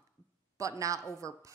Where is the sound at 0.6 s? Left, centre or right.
Right.